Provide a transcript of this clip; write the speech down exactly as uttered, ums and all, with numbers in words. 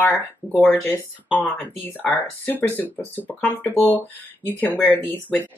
Are gorgeous on. These are super, super, super comfortable. You can wear these with